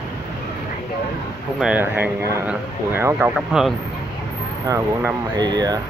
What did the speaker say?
Lúc này là hàng quần áo cao cấp hơn. Quận 5 thì.